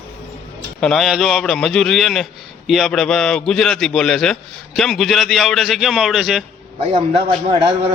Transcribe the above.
અને અહીંયા જો આપણે મજૂર રહીએ ને, એ આપણે ગુજરાતી બોલે છે. કેમ ગુજરાતી આવડે છે? કેમ આવડે છે? ભાઈ, અમદાવાદમાં 18 વર્ષ.